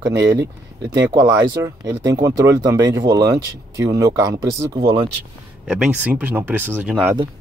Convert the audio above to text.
Nele. Ele tem equalizer, ele tem controle também de volante, que o meu carro não precisa, que o volante é bem simples, não precisa de nada.